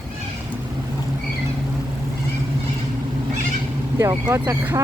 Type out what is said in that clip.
เดี๋ยวก็จะเข้า